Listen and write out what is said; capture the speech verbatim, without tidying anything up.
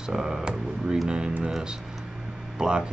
So I would rename this black.